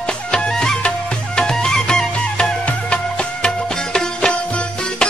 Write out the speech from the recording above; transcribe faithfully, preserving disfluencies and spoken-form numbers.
(no speech)